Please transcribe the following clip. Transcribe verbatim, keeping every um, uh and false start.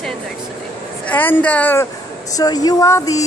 Actually. So. And uh, so you are the